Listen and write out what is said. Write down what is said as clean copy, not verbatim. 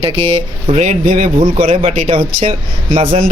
এটাকে রেড ভেবে ভুল করে, বাট এটা হচ্ছে ম্যাজেন্ডা।